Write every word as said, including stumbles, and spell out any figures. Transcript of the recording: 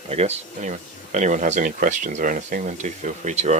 I guess. Anyway, if anyone has any questions or anything, then do feel free to ask.